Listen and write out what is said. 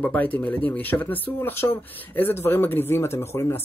בבית עם ילדים, ותנסו לחשוב איזה דברים מגניבים אתם יכולים לעשות.